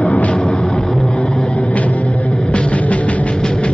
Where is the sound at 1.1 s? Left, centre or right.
Left.